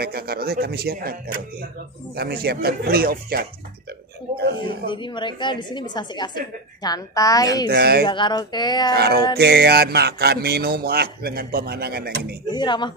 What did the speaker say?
Mereka karaoke, kami siapkan karaoke. Kami siapkan free of charge. Jadi mereka di sini bisa asik-asik, nyantai, Nyantai, juga karaokean. Karaokean, makan, minum, wah, dengan pemandangan yang ini. Jadi ramah.